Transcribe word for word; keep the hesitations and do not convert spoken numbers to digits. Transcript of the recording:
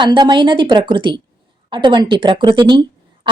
అందమైనది ప్రకృతి. అటువంటి ప్రకృతిని.